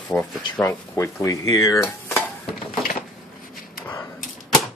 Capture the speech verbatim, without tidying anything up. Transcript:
Off the trunk quickly here.